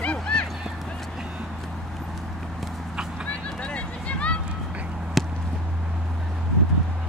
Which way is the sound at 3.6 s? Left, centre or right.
Left.